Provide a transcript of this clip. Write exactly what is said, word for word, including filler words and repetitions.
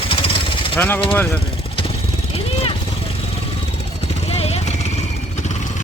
Rana.